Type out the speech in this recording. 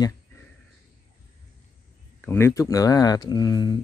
Còn nếu chút nữa.